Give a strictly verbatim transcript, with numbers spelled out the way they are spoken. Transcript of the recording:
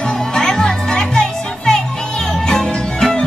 Mai mulți flăcăi și fetițe!